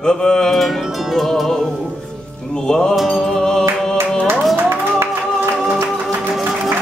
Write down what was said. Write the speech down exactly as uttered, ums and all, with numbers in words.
Aberto ao luar.